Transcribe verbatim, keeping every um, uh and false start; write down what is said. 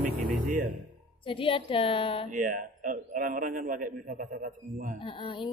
Gini sih ya. Jadi ada Iya, kalau orang-orang kan pakai coklat-coklat semua. uh, uh, ini.